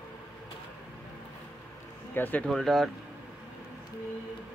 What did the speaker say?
Cassette holder.